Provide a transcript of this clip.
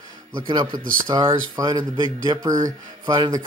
looking up at the stars, finding the Big Dipper, finding the